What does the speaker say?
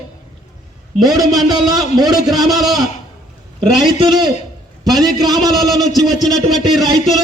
3 మండల 3 గ్రామాల రైతులు, 10 గ్రామాల నుంచి వచ్చినటువంటి రైతులు.